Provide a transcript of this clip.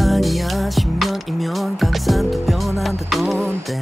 아니야. 10년이면 강산도 변한다던데.